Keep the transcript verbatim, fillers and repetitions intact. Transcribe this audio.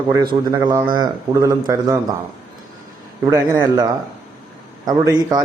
കുറേ സൂചനകളാണ് കൂടുതലും തരുന്നതെന്നാണ്. ഇവിടെ അങ്ങനെയല്ല. അവരുടെ ഈ കാ.